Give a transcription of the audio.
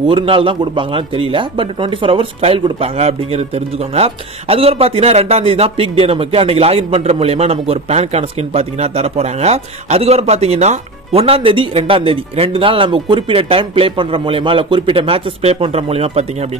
ஒரு நாள் தான் கொடுப்பாங்களான்னு தெரியல. But 24 hours trial கொடுப்பாங்க அப்படிங்கிறது தெரிஞ்சுக்கோங்க. அதுக்கப்புறம் பார்த்தீங்கன்னா 2ஆம் தேதி தான் பீக் டே நமக்கு. அன்னைக்கு லாகின் பண்ற மூலியமா நமக்கு ஒரு பேனுக்கான ஸ்கின் பார்த்தீங்கன்னா தர போறாங்க. அதுக்கப்புறம் பார்த்தீங்கன்னா 1ஆம் தேதி 2ஆம் தேதி 2 நாள் நம்ம குறிப்பிட்ட டைம் ப்ளே பண்ற மூலியமா இல்ல குறிப்பிட்ட மேட்சஸ் ப்ளே பண்ற மூலியமா பார்த்தீங்க அப்படின்னா.